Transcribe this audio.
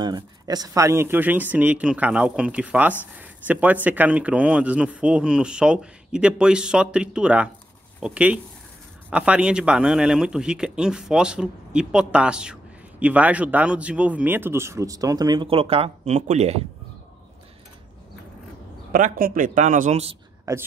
Essa farinha aqui eu já ensinei aqui no canal como que faz. Você pode secar no micro-ondas, no forno, no sol e depois só triturar, ok? A farinha de banana ela é muito rica em fósforo e potássio e vai ajudar no desenvolvimento dos frutos. Então eu também vou colocar uma colher. Para completar, nós vamos adicionar